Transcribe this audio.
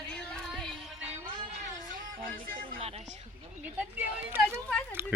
મારા.